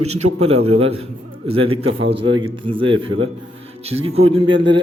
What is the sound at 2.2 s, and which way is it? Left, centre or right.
A man's voice, right.